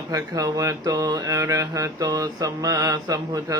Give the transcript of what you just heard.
bhagavato arahato sammāsambuddhassa.